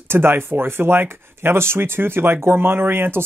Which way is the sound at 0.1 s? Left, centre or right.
Right.